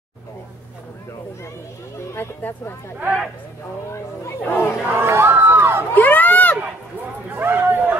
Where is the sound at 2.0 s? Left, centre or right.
Left.